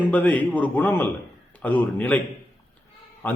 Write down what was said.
என்பதை ஒரு குணம் அல்ல, அது ஒரு நிலை.